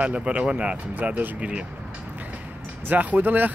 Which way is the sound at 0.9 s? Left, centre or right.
Right.